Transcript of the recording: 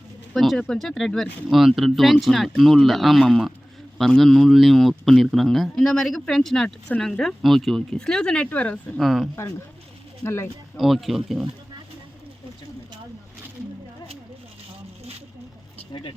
கொஞ்சம் கொஞ்சம் thread work. Thread work நூலில். ஆமாம், பாருங்கள், நூல்லையும் ஒர்க் பண்ணியிருக்கிறாங்க. இந்த மாதிரி ஃப்ரெஞ்ச் not சொன்னாங்க. Okay okay. Sleeves net வரும் சார். பாருங்க, நல்லா இருக்கு. Okay okay ma'am.